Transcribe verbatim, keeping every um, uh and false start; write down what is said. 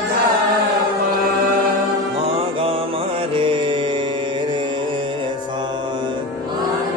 मा गा मा रे रे सा।